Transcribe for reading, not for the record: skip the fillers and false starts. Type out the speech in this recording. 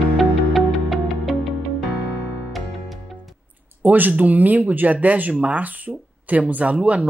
Hoje, domingo, dia 10 de março, temos a lua